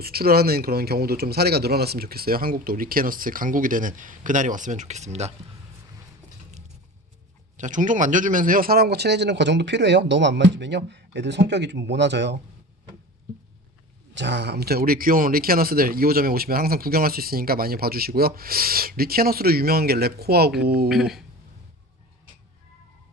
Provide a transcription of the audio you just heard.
수출을 하는 그런 경우도 좀 사례가 늘어났으면 좋겠어요. 한국도 리키아너스 강국이 되는 그날이 왔으면 좋겠습니다. 자, 종종 만져주면서요. 사람과 친해지는 과정도 필요해요. 너무 안 만지면요, 애들 성격이 좀 모나져요. 자, 아무튼 우리 귀여운 리키아너스들 2호점에 오시면 항상 구경할 수 있으니까 많이 봐주시고요. 리키아너스로 유명한 게 랩코하고.